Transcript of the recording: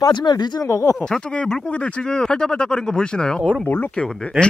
빠지면 리지는 거고. 저쪽에 물고기들 지금 팔다발닥거리는 거 보이시나요? 얼음 뭘로 캐요 근데?